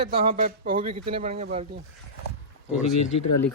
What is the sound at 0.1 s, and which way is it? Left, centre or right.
Speech, right.